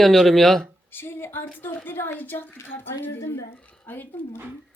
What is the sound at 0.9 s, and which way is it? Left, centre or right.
A woman's voice, left.